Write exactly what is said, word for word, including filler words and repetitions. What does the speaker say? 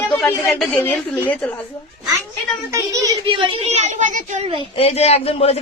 দোকান থেকে একটা জেবিএল তুলে নিয়ে চলে আসবো। চলবে। এই যে একজন বলেছে।